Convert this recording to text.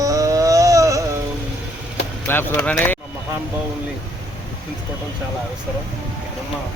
Claps కొట్టండి. మహానుభావుల్ని గుర్తుంచుకోవడం చాలా అవసరం. ఇక్కడున్న.